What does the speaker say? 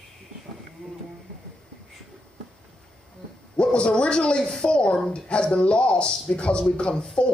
What was originally formed has been lost because we conform.